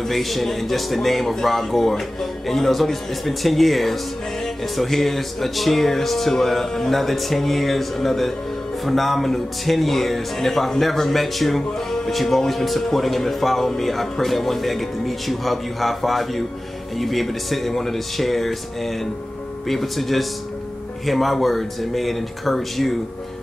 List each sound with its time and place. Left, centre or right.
0.0 s speech: centre